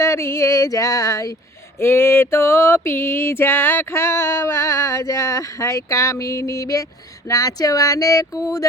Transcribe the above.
દરિયે જાય, એ તો પીઝા ખાવા જાય. કામિની બે નાચવાને કૂદ.